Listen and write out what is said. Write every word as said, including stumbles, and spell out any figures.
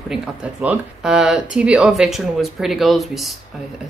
Putting up that vlog. Uh, T B R veteran was Pretty Girls. We I, I